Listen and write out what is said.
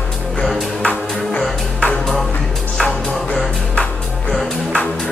Back, back, with my beats on the back, back.